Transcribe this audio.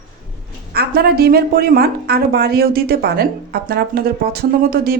আপনারা ডিমের পরিমাণ আরও বাড়িয়েও দিতে পারেন, আপনারা আপনাদের পছন্দ মতো।